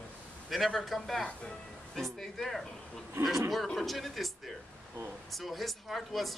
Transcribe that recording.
They never come back. They stay there. There's more opportunities there. So his heart was